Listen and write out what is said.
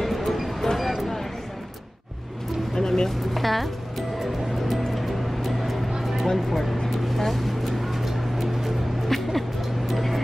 Ano, Mil? Ha? 1/4. Ha?